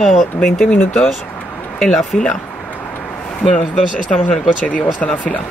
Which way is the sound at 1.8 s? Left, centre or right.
Centre.